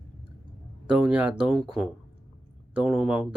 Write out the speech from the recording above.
3 3 ခွန် 3 လုံးပေါင်း။